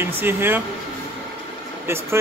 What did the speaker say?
Can see here, the spray.